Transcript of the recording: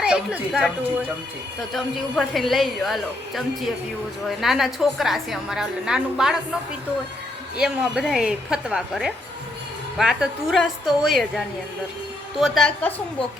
એટલું જ ઘાટું હોય. ચમચી. તો ચમચી ઊભા થઈને લઈ લ્યો. હાલો, ચમચીએ પીવું જ હોય. નાના છોકરા છે અમારા, એટલે નાનું બાળક ન પીતું હોય એમાં બધા ફતવા કરે. પણ આ તો તુરસ તો હોય જ આની અંદર, તો તાર કસુંબો.